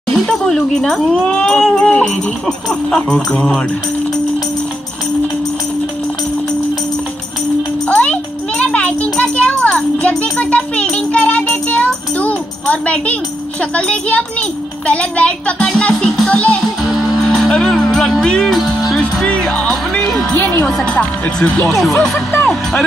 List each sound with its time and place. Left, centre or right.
0.1 s speech: centre
7.9 s music: centre
14.9 s speech: centre
16.9 s music: centre
20.3 s speech: left
20.7 s speech: centre